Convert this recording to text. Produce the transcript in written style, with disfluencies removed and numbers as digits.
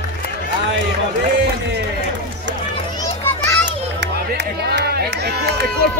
Dai, va bene. Va bene, è colpa.